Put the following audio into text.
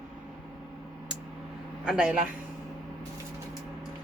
อันใดล่ะ